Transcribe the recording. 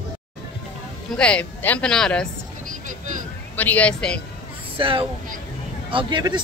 Okay, the empanadas. What do you guys think? So, I'll give it a